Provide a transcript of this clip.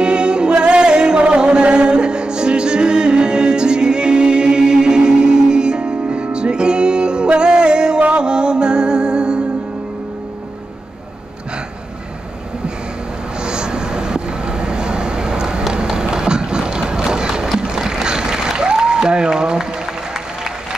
为我们是知己，只因为我们。加油！